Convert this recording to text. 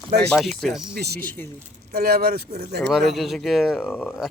22 piece. 20 KG. তাহলে average করে দেখেন। এবারে হচ্ছে গিয়ে।